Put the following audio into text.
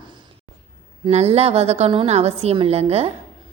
நல்லா வதக்கணும்னு அவசியம் இல்லைங்க.